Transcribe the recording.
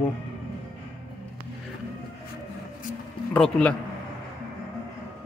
Rótula.